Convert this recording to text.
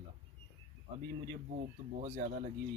अभी मुझे भूख तो बहुत ज़्यादा लगी हुई।